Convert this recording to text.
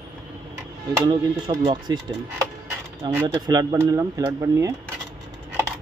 এগুলো কিন্তু সব লক সিস্টেম। আমাদের একটা ফ্ল্যাট বার নিলাম, ফ্ল্যাট বার নিয়ে।